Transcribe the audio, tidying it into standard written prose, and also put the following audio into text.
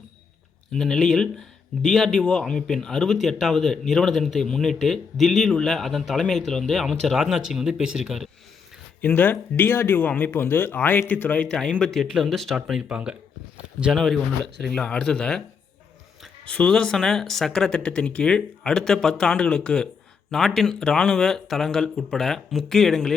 இந்த நிலையில் டிஆர்டிஓ அமைப்பின் 68வது நிறுவன தினத்தை முன்னிட்டு தில்லியில் உள்ள அதன் தலைமையகத்தில் வந்து அமைச்சர் ராஜ்நாத் சிங் வந்து பேசியிருக்காரு. இந்த டிஆர்டிஓ அமைப்பு வந்து 1958 வந்து ஸ்டார்ட் பண்ணியிருப்பாங்க, ஜனவரி 1. சரிங்களா? அடுத்தது சுதர்சன சக்கர திட்டத்தின் கீழ் அடுத்த 10 ஆண்டுகளுக்கு நாட்டின் இராணுவ தளங்கள் உட்பட முக்கிய இடங்களில்.